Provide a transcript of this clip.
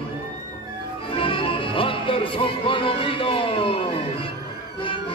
Anderson Palomino.